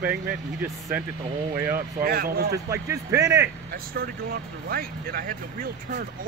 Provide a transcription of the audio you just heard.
embankment, and he just sent it the whole way up. So I was almost just like, just pin it! I started going off to the right, and I had the wheel turned all